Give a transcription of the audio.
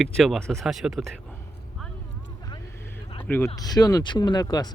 직접 와서 사셔도 되고. 그리고 수요는 충분할 것 같습니다.